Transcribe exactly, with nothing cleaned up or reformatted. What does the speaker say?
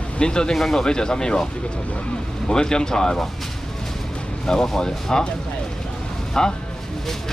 恁做阵感觉欲食啥物无？有欲点菜无？来，我看者，哈？哈？